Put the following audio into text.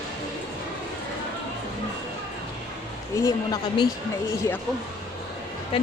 Ihi muna kami. Naiihi ako.